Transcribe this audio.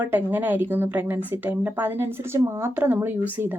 എങ്ങനെ ആയിരിക്കുന്നു പ്രഗ്നൻസി ടൈമിൽ, അപ്പോൾ അതിനനുസരിച്ച് മാത്രം നമ്മൾ യൂസ് ചെയ്താൽ.